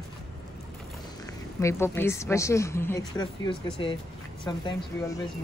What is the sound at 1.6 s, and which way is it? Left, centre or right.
A woman's voice, centre.